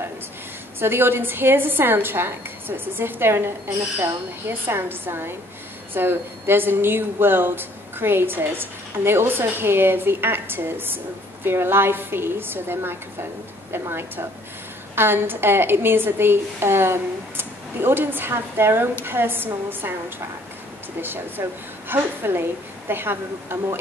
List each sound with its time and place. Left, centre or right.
0.7 s speech: right
21.4 s speech: right